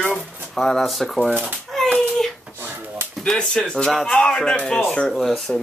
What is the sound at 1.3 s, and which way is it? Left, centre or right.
Speech, right.